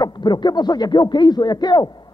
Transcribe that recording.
Pero ¿qué pasó, Zaqueo? ¿Qué hizo Zaqueo?